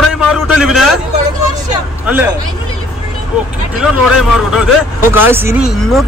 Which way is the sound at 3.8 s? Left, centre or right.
Centre.